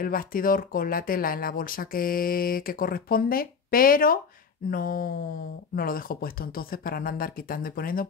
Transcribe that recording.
bastidor con la tela en la bolsa que corresponde, pero no lo dejo puesto entonces para no andar quitando y poniendo.